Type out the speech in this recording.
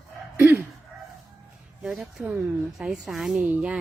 เดี๋ยวสักช่วงสายๆนี่ย่า